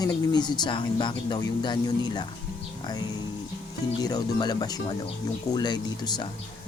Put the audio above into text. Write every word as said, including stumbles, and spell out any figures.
Nagmi-message sa akin bakit daw yung Danio nila ay hindi raw lumalabas yung ano, yung kulay dito sa.